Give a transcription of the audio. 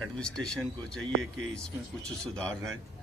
Administration को चाहिए कि इसमें कुछ सुधार लाएं।